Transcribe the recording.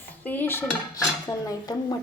Specially chicken नाही तर.